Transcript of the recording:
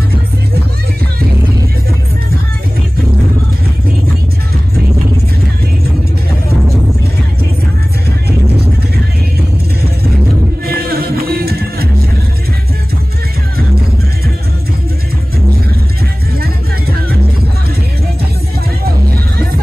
यानंतर.